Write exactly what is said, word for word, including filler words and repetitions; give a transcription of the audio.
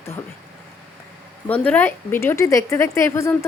হবে। বন্ধুরা, ভিডিওটি দেখতে দেখতে এই পর্যন্ত।